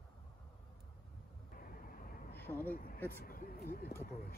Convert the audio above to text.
Şu anda hepsi kapalı.